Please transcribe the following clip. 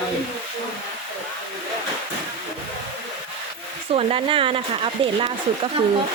ส่วนด้านหน้านะคะ อัปเดตล่าสุดก็คือ